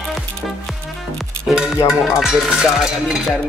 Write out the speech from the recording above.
E andiamo a versare all'interno.